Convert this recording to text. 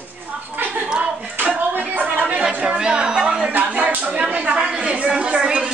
Macaroon.